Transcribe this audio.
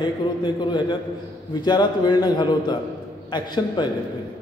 हे करू ते करू ह्याच्यात विचारात वेळ न घालवता ॲक्शन पाहिजे.